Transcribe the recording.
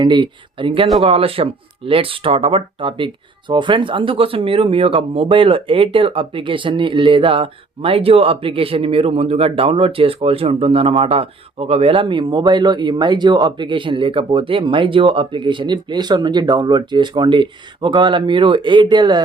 మరి ఇంకెందుకు ఆలస్యం, let's start our topic. So friends, అందుకోసం మీరు మీ యొక్క మొబైల్ ఎయిర్టెల్ అప్లికేషన్ని లేదా మైజియో అప్లికేషన్ని మీరు ముందుగా డౌన్లోడ్ చేసుకోవాల్సి ఉంటుందన్నమాట. ఒకవేళ మీ మొబైల్లో ఈ మైజియో అప్లికేషన్ లేకపోతే మైజియో అప్లికేషన్ని ప్లేస్టోర్ నుంచి డౌన్లోడ్ చేసుకోండి. ఒకవేళ మీరు ఎయిర్టెల్